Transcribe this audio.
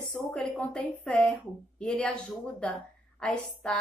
Suco ele contém ferro e ele ajuda a estar